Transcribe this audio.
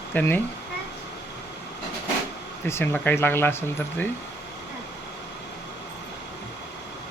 त्यांनी पेशंटला काही लागलं असेल तर ते.